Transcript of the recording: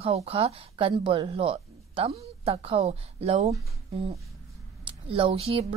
Ho kha kan bawlhhlawh tam tak ho lo hip.